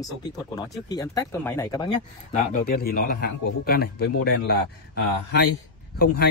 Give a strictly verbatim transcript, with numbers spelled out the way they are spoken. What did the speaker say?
Số kỹ thuật của nó trước khi em test con máy này các bác nhé. Đó, đầu tiên thì nó là hãng của Vulcan này với model là à, hai không hai.